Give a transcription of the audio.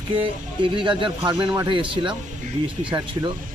কে agriculture ফার্মের মাঠে এসেছিলাম, ডিএসপি স্যার ছিল।